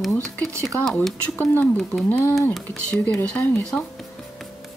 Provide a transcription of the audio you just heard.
스케치가 얼추 끝난 부분은 이렇게 지우개를 사용해서.